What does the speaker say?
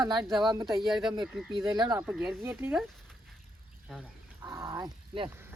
Light જવામાં તૈયારી, તમે એટલું પી દે લેડો, આપણે ઘેર જઈએ એટલી ઘર. હા, લે.